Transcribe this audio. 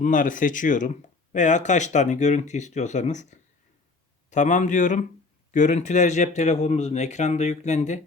Bunları seçiyorum. Veya kaç tane görüntü istiyorsanız. Tamam diyorum. Görüntüler cep telefonumuzun ekranda yüklendi.